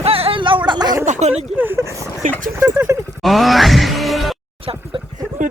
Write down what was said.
ए, लवडा लागला.